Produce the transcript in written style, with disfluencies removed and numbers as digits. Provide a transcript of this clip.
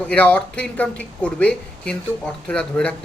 এরা অর্থ ইনকাম ঠিক করবে, কিন্তু অর্থ এরা ধরে রাখতে।